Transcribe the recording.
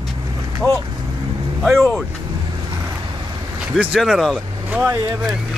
O! Ajoj! Di si generale? Ma jebe.